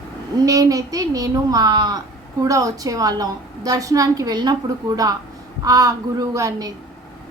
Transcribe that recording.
నేను మా కూడా వచ్చేవాళ్ళం. దర్శనానికి వెళ్ళినప్పుడు కూడా ఆ గురువు గారిని.